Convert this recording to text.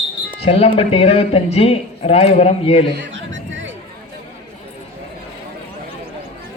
Chellampatti 25, Royapuram 7.